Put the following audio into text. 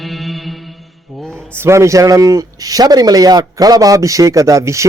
ಸ್ವಾಮಿ ಶರಣಂ. ಶಬರಿಮಲೆಯ ಕಳವಾಭಿಷೇಕದ ವಿಶೇಷ.